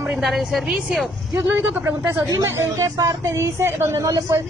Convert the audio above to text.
Brindar el servicio. Yo es lo único que pregunté eso. Dime en qué parte dice donde no le puedes.